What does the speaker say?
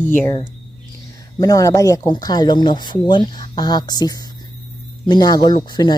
Here. Mi nuh want nobody a come call down no phone, a ask if mi nah go look fi no